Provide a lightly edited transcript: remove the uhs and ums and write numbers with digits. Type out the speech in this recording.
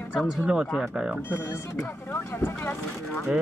영수증 어떻게 할까요? 카드로 결제되었습니다. 예.